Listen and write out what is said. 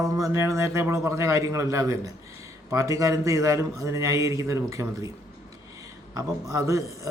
തന്നെയാണ് നേരത്തെ നമ്മൾ പറഞ്ഞ കാര്യങ്ങളെല്ലാം തന്നെ. പാർട്ടിക്കാരെന്ത് ചെയ്താലും അതിനെ ന്യായീകരിക്കുന്ന ഒരു മുഖ്യമന്ത്രി. അപ്പം അത്.